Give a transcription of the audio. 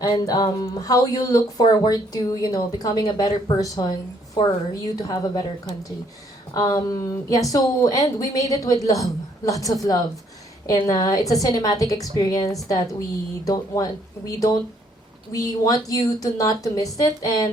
And how you look forward to becoming a better person for you to have a better country. Yeah, so, and we made it with love, lots of love. And it's a cinematic experience that we don't want, we don't, we want you to not to miss it. And